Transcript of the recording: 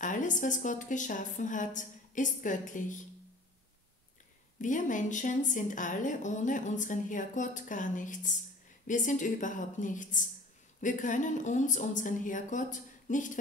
Alles, was Gott geschaffen hat, ist göttlich. Wir Menschen sind alle ohne unseren Herrgott gar nichts. Wir sind überhaupt nichts. Wir können uns unseren Herrgott nicht